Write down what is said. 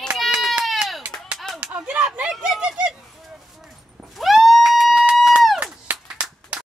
Go! Oh, get up, Nick! Get, get, get! Woo!